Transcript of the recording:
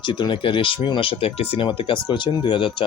চিত্রনায়িকা রেশমি, ওনার সাথে একটি সিনেমাতে কাজ করেছেন 2004।